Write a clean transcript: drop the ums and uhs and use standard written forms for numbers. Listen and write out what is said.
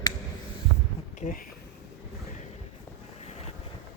Oke.